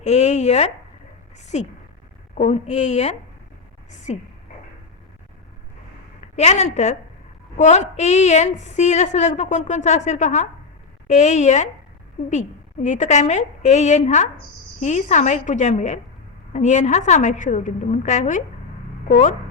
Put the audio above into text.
ANC, कोन ANC. यानंतर कोन ANC ला संलग्न कोण कोणचा असेल पहा, ANB. म्हणजे इथं काय मिळेल? AN ही सामायिक भुजा मिळेल आणि एन हा सामायिक शिरोबिंदू, म्हणून काय होईल? कोन.